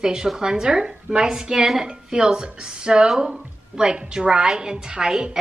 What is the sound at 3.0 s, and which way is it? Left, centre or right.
Speech, centre.